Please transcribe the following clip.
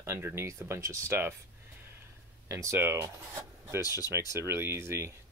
underneath a bunch of stuff. And so this just makes it really easy.